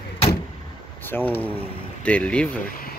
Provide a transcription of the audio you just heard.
Isso é um deliver.